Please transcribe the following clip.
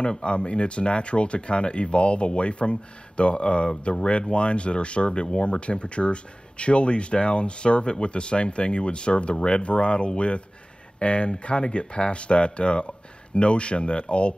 I mean, it's natural to kind of evolve away from the red wines that are served at warmer temperatures. Chill these down, serve it with the same thing you would serve the red varietal with, and kind of get past that notion that all